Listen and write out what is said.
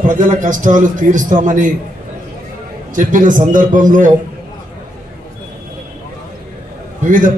ప్రజల కష్టాలు తీరుస్తామని చెప్పిన సందర్భంలో వివిధ.